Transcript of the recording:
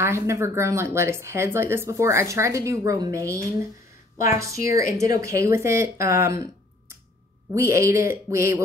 I have never grown like lettuce heads like this before. I tried to do romaine last year and did okay with it. We ate it. We ate what